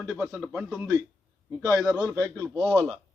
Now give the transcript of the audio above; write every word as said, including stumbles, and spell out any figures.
Twenty percent పంట ఉంది, ఇంకా ఐదారు రోజులు ఫ్యాక్టరీలు పోవాలా.